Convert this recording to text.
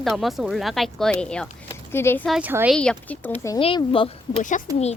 넘어서 올라갈 거예요. 그래서 저희 옆집 동생을 모셨습니다.